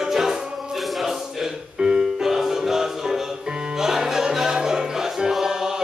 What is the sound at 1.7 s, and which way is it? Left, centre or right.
Music, centre.